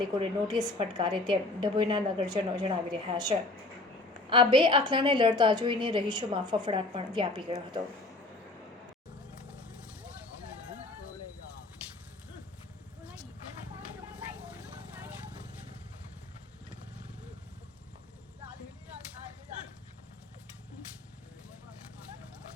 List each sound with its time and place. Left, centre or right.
0.2 s a woman's voice: centre
4.3 s a woman's voice: centre
14.2 s vehicle: centre